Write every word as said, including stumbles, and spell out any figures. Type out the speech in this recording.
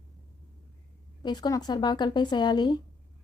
వేసుకొని ఒకసారి బాగా కలిపేసేయాలి.